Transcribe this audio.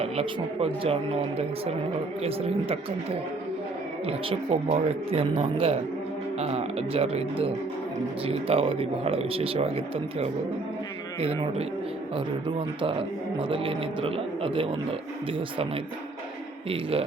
ಲಕ್ಷ್ಮಪ್ಪ ಅಜ್ಜ ಅನ್ನೋ ಒಂದು ಹೆಸರಿನ ತಕ್ಕಂತೆ ಲಕ್ಷಕ್ಕೊಬ್ಬ ವ್ಯಕ್ತಿ ಅನ್ನೋ ಹಂಗೆ ಆ ಅಜ್ಜಾರು ಇದ್ದು ಜೀವಿತಾವಧಿ ಬಹಳ ವಿಶೇಷವಾಗಿತ್ತಂತ ಹೇಳ್ಬೋದು. ಇದು ನೋಡ್ರಿ, ಅವ್ರು ಇರುವಂಥ ಮೊದಲೇನಿದ್ರಲ್ಲ ಅದೇ ಒಂದು ದೇವಸ್ಥಾನ ಇದು. ಈಗ.